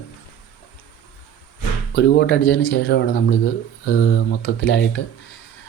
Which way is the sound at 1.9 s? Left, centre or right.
Left.